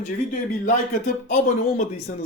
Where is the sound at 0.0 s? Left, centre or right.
Left.